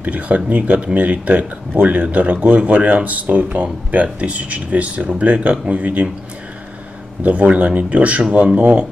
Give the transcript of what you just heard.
Переходник от Meritech. Более дорогой вариант, стоит он 5200 рублей, как мы видим. Довольно недешево, но